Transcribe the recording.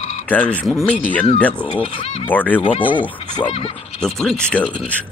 Tasmanian Devil, Barney Rubble from the Flintstones.